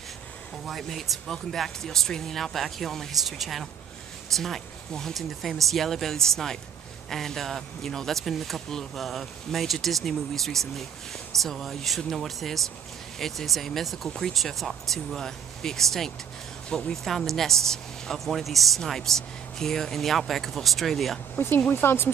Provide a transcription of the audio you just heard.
Alright mates, welcome back to the Australian Outback here on the History Channel. Tonight, we're hunting the famous yellow-bellied snipe. And, you know, that's been in a couple of major Disney movies recently, so you should know what it is. It is a mythical creature thought to be extinct, but we found the nest of one of these snipes here in the outback of Australia. We think we found some